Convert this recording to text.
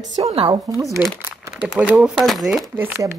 Tradicional, vamos ver. Depois eu vou fazer, ver se é